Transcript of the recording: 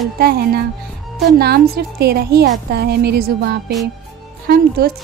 चलता है ना, तो नाम सिर्फ तेरा ही आता है मेरी ज़ुबान पे। हम दोस्त।